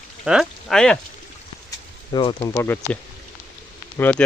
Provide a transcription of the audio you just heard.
હા, અહીંયા જો તમે પગથિયા. અત્યારે.